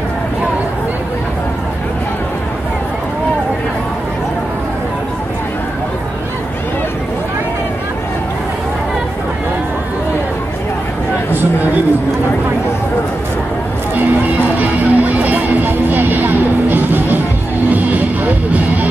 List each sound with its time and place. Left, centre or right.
14.6 s music: right